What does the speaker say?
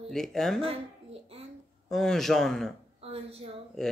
Les M en jaune.